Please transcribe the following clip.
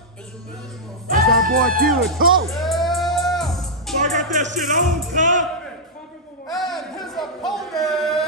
That's that boy Keelan Coe. Yeah. I got that shit on, cuz. And his opponent.